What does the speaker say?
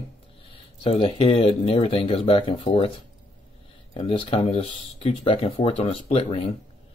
So the head and everything goes back and forth. And this kind of just scoots back and forth on a split ring.